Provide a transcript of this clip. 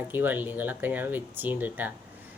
വള്ളികളൊക്കെ ഞാൻ വെച്ചിട്ടുണ്ട് കേട്ടോ.